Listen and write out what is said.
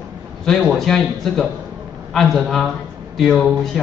所以我现在以这个按着它丢下。